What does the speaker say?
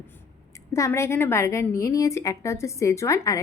তো আমরা এখানে বার্গার নিয়ে নিয়েছি, একটা হচ্ছে সেজওয়ান আর।